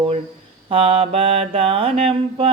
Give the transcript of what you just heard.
ആപദാനം.